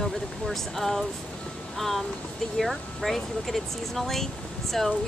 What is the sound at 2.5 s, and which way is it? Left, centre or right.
Speech, centre.